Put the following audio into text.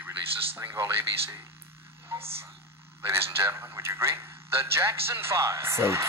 Released this thing called ABC. Yes. Ladies and gentlemen, would you agree? The Jackson 5. So.